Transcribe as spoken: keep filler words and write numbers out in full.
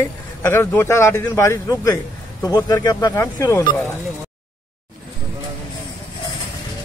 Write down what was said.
अगर दो चार आठ दिन बारिश रुक गई तो बहुत करके अपना काम शुरू होने वाला है।